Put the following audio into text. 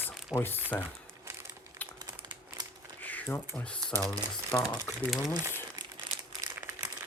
Ось це. Що ось це у нас? Так, дивимось.